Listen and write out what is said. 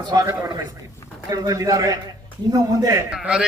ಸ್ವಾಗತವನ್ನು ಬಯಸ್ತೀನಿ. ಇದ್ದಾರೆ ಇನ್ನು ಮುಂದೆ.